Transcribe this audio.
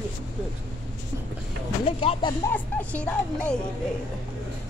Look at the mess that she done made, baby.